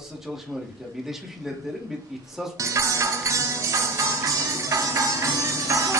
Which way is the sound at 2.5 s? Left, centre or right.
Right.